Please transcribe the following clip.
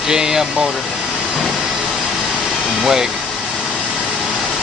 JM motor from Wake.